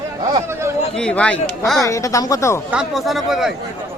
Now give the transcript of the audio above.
কি ভাই, কত এটা দাম কত? দাম 95 ভাই।